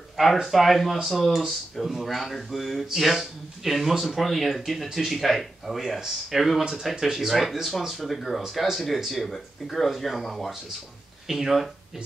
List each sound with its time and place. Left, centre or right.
0.2 s speech: centre
5.8 s speech: centre